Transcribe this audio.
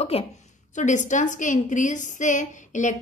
Okay, so distance के increase से।